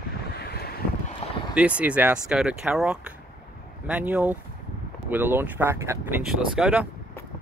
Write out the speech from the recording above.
This is our Skoda Karoq manual with a launch pack at Peninsula Skoda.